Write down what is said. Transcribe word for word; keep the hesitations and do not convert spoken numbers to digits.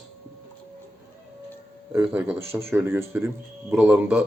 Evet arkadaşlar, şöyle göstereyim. Buralarında.